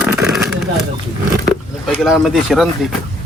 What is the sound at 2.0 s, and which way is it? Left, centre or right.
Speech, centre.